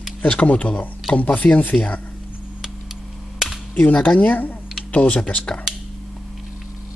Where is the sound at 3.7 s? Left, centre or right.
Left.